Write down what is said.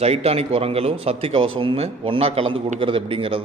ஜைட்டானிக் உரங்களும் சக்தி கவசமும் ஒன்றா கலந்து கொடுக்கறது எப்படிங்கிறது.